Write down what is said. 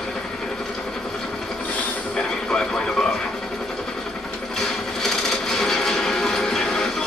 Enemy spy plane above.